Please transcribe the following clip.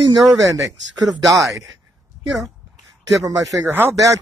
Nerve endings could have died? You know, tip of my finger. How bad